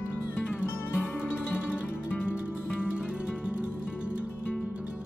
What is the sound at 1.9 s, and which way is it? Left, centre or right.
Music, left.